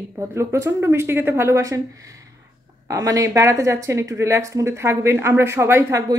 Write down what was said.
ভদ্রলোক প্রচণ্ড মিষ্টি খেতে ভালোবাসেন, মানে বেড়াতে যাচ্ছেন, একটু রিল্যাক্সড মুডে থাকবেন, আমরা সবাই থাকবো।